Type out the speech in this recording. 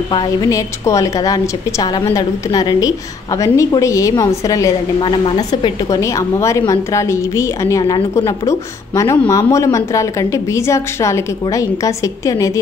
ఇవి నేర్చుకోవాలి కదా అని చెప్పి చాలామంది అడుగుతున్నారండి. అవన్నీ కూడా ఏం అవసరం లేదండి. మన మనసు పెట్టుకొని అమ్మవారి మంత్రాలు ఇవి అని అనుకున్నప్పుడు మనం మామూలు మంత్రాల కంటే బీజాక్షరాలకి కూడా ఇంకా శక్తి అనేది.